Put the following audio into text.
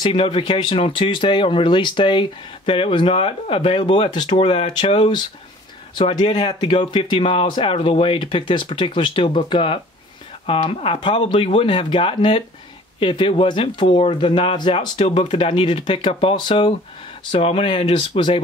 Received notification on Tuesday on release day that it was not available at the store that I chose. So I did have to go 50 miles out of the way to pick this particular steelbook up. I probably wouldn't have gotten it if it wasn't for the Knives Out steelbook that I needed to pick up also. So I went ahead and just was able